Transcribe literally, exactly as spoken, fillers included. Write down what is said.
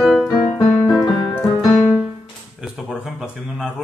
Esto, por ejemplo, haciendo una rueda.